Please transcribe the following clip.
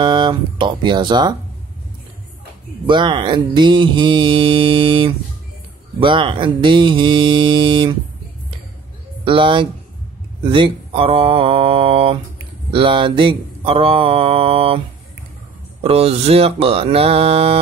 Tok biasa. Ba'dihi, ba'dihi, la dzikra, la dzikra, ruziqna.